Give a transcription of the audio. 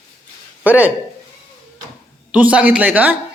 बरे, तूच सांगितलंय का?